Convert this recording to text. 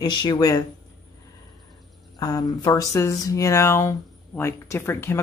Issue with versus, you know, like different chemicals.